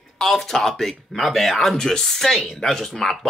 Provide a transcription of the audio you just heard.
Off topic, my bad. I'm just saying. That's just my thought.